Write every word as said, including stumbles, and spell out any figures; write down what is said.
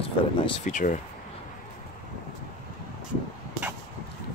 It's a very nice feature.